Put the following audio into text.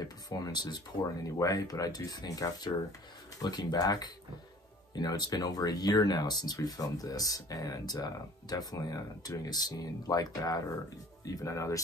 Performance is poor in any way, but I do think after looking back, you know, it's been over a year now since we filmed this, and definitely doing a scene like that or even another.